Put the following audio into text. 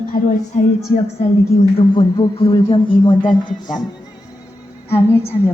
8월 4일 지역살리기 운동본부 부울경 임원단 특당. 당에 참여.